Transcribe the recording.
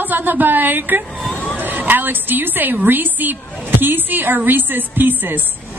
On the bike. Alex, do you say Reese's Pieces or Reese's Pieces?